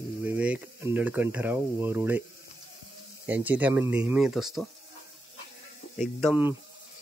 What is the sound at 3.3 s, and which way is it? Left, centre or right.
Speech, centre.